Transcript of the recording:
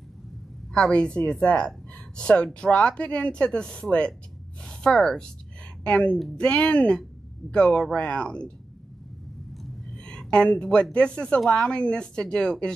How easy is that? So drop it into the slit first and then go around. And what this is allowing this to do is